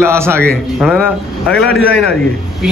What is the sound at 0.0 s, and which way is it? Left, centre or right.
A man's voice, centre.